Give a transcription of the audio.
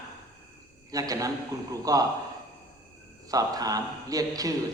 หลังจากนั้นคุณครูก็ สอบถามเรียกชื่อ